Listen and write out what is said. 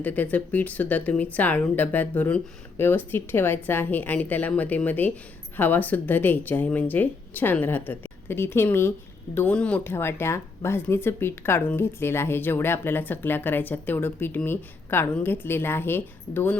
तर त्याचं पीठसुद्धा तुम्ही चाळून डब्यात भरून व्यवस्थित ठेवायचं आहे आणि त्याला मध्ये मध्ये हवासुद्धा द्यायची आहे, म्हणजे छान राहतं ते. तर इथे मी 2 मोठ्या वाट्या भाजणीचं पीठ काढून घेतलेलं आहे. जेवढ्या आपल्याला चकल्या करायच्या तेवढं पीठ मी काढून घेतलेलं आहे. 2.